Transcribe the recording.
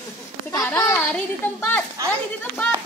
Sekarang lari di tempat. Lari di tempat.